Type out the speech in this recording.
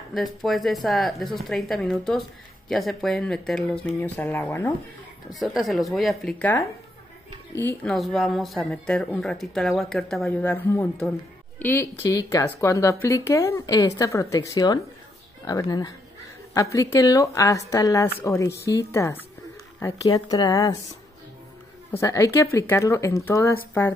Después de esos 30 minutos ya se pueden meter los niños al agua, ¿no? Entonces ahorita se los voy a aplicar y nos vamos a meter un ratito al agua, que ahorita va a ayudar un montón. Y chicas, cuando apliquen esta protección, a ver, nena, aplíquenlo hasta las orejitas, aquí atrás. O sea, hay que aplicarlo en todas partes.